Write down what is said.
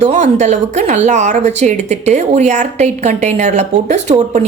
அந்த அளவுக்கு நல்லா ஆற வச்சு எடுத்துட்டு ஒரு ஏர்டைட் கண்டெய்னரில் போட்டு ஸ்டோர் பண்ணி.